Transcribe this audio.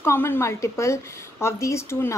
Common multiple of these two